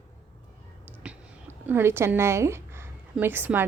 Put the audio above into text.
ನೋಡಿ, ಚೆನ್ನಾಗಿ ಮಿಕ್ಸ್ ಮಾಡಿ.